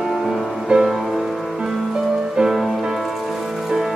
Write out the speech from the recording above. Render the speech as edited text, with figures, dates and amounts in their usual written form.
(no speech)